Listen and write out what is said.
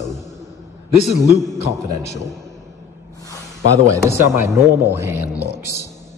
This is Luke Confidential. By the way, this is how my normal hand looks.